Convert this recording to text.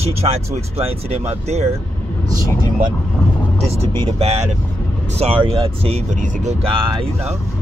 She tried to explain to them up there she didn't want this to be the bad, sorry auntie, but he's a good guy, you know.